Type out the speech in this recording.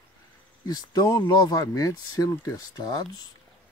Estão novamente sendo testados.